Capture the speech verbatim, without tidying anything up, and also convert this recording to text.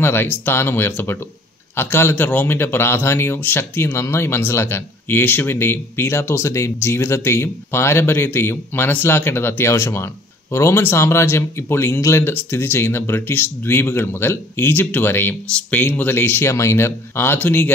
ഗവർണറായി സ്ഥാനമുയർത്തപ്പെട്ടു. അക്കാലത്തെ റോമിന്റെ പ്രാധാന്യവും ശക്തിയും നന്നായി മനസ്സിലാക്കാൻ യേശുവിന്റെയും പീലാത്തോസിന്റെയും ജീവിതത്തെയും പാരമ്പര്യത്തെയും മനസ്സിലാക്കേണ്ടത് അത്യാവശ്യമാണ്. റോമൻ സാമ്രാജ്യം ഇപ്പോൾ ഇംഗ്ലണ്ട് സ്ഥിതി ചെയ്യുന്ന ബ്രിട്ടീഷ് ദ്വീപുകൾ മുതൽ ഈജിപ്ത് വരെയും സ്പെയിൻ മുതൽ ഏഷ്യ മൈനർ, ആധുനിക